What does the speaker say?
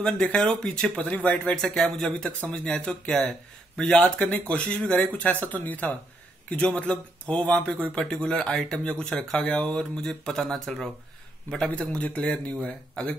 तो मैंने देखा यार वो पीछे पता नहीं व्हाइट व्हाइट सा क्या है, मुझे अभी तक समझ नहीं आया तो क्या है। मैं याद करने की कोशिश भी करी, कुछ ऐसा तो नहीं था कि जो मतलब हो वहां पे कोई पर्टिकुलर आइटम या कुछ रखा गया हो और मुझे पता ना चल रहा हो, बट अभी तक मुझे क्लियर नहीं हुआ है। अगर।